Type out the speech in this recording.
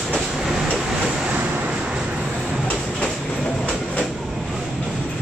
(no speech)